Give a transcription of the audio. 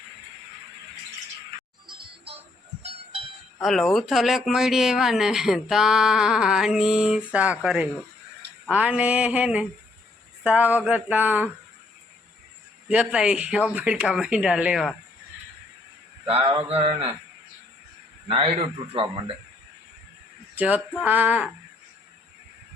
Hello, ઉથલ એક મળી આવ્યા ને તાની સા કરે આને હે ને સા વગર ત્યાં જતા અબડકા માંડ્યા લેવા. ચા વગર ને નાયડું તૂટવા માંડે. જતા.